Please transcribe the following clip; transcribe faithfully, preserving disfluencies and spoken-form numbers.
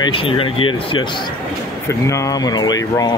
You're gonna get is just phenomenally wrong.